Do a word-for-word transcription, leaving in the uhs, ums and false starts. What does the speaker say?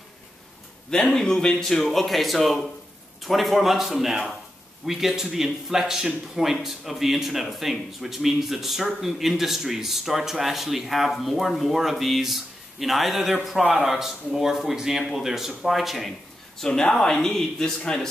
Then we move into, okay, so twenty-four months from now, we get to the inflection point of the Internet of Things, which means that certain industries start to actually have more and more of these in either their products or, for example, their supply chain. So now I need this kind of